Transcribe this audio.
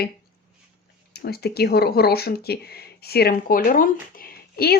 Ось такі горошинки сірим кольором. І